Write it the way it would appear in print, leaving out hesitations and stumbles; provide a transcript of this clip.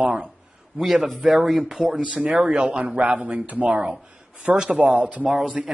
We have a very important scenario unraveling tomorrow. First of all, tomorrow's the